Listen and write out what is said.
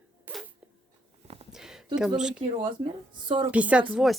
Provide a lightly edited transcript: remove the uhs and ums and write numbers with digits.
Тут Камушки. великий розмір, 48. 58.